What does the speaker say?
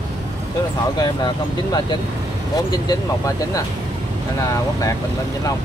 Số điện thoại của em là 0939 499 139 nè. Đây là Quốc Đạt, Bình Minh, Vĩnh Long.